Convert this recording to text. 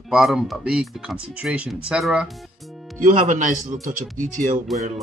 Bottom, Lalique, the concentration, etc. You have a nice little touch of detail where